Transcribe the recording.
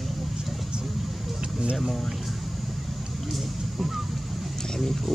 ងាកមក។ តែមាន។